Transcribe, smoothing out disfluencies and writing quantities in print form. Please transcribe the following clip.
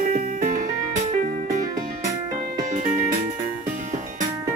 (no speech)